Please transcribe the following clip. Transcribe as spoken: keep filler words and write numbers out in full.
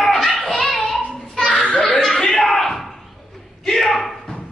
I hit it. Ready? Kia! Kia!